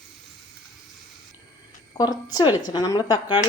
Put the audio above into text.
കുറച്ച് വെളിച്ചെണ്ണ, നമ്മൾ തക്കാളി.